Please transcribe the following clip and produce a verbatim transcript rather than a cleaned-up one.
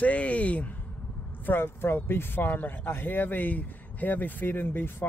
See, for a, for a beef farmer, a heavy, heavy feeding beef farmer.